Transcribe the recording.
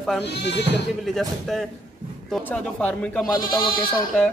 Farm visit करके भी ले जा सकता है। तो अच्छा, जो फार्मिंग का माल होता है वो कैसा होता है?